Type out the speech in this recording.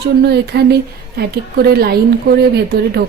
জন্য এখানে এক এক করে লাইন করে ভেতরে।